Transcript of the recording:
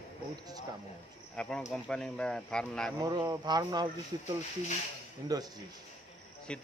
ବହୁତ କିଛି କାମ ହେଉଛି। ଆପଣଙ୍କ କମ୍ପାନୀ ବା ଫାର୍ମ ନାଁ? ଆମର ଫାର୍ମ ନାଁ ହେଉଛି ଶୀତଲ ଷ୍ଟିଲ୍ ଇଣ୍ଡଷ୍ଟ୍ରିଜ୍।